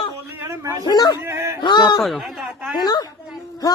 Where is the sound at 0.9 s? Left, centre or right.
Left.